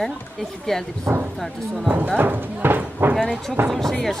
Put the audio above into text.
Ekip geldi, bizi kurtardı son anda. Yani çok zor şey yaşadık.